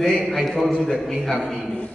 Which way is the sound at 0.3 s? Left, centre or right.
Centre.